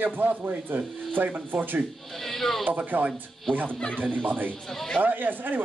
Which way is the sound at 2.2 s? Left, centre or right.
Centre.